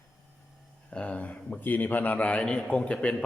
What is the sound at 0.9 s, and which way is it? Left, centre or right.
A man's voice, centre.